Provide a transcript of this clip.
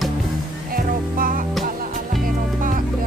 Eropa, ala-ala Eropa.